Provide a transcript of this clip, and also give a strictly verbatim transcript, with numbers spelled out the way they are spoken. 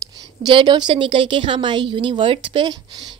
J dot से निकल के हम आए यूनिवर्थ पे।